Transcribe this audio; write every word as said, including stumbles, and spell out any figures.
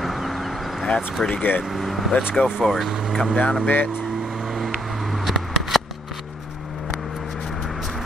That's pretty good. Let's go forward. Come down a bit.